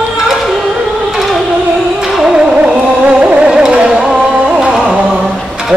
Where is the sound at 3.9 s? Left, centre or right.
Centre.